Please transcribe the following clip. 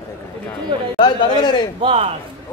भाई बरोबर आहे रे. बस.